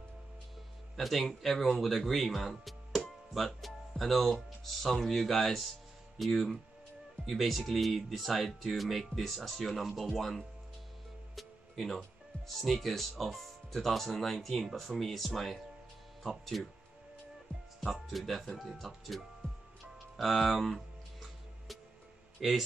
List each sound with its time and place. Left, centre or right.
0.9 s speech: centre
11.3 s music: centre
12.4 s speech: centre
18.1 s speech: centre
20.6 s music: centre
22.4 s speech: centre